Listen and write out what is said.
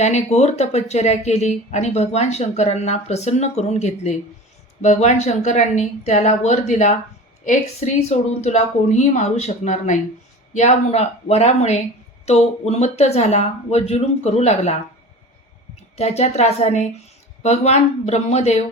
त्याने घोर तपश्चर्या केली आणि भगवान शंकरांना प्रसन्न करून घेतले. भगवान शंकरांनी त्याला वर दिला, एक स्त्री सोडून तुला कोणीही मारू शकणार नाही. या वरामुळे तो उन्मत्त झाला व जुलूम करू लागला. त्याच्या त्रासाने भगवान ब्रह्मदेव.